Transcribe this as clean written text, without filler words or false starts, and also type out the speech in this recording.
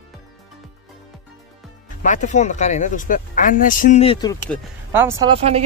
Magnitofonni qaranglar, do'stlar, ana shunday turibdi. Mana bu salafaniga.